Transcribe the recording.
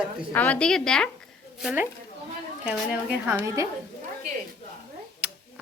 আমার দিকে দেখ, চলে কেমন আমাকে হামি দে।